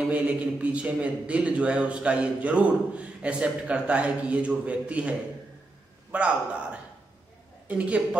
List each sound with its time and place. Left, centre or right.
0.0 s speech: centre
6.1 s speech: centre